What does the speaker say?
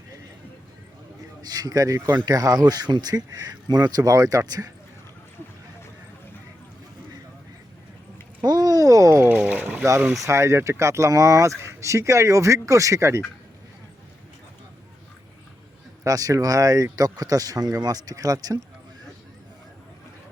শিকারির কণ্ঠে হাহুস শুনছি, মনে হচ্ছে বাবাই তাড়ছে। ও দারুণ সাইজ একটা কাতলা মাছ। শিকারি, অভিজ্ঞ শিকারি রাসেল ভাই দক্ষতার সঙ্গে মাছটি খেলাচ্ছেন।